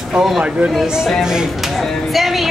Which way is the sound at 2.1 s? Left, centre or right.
Centre.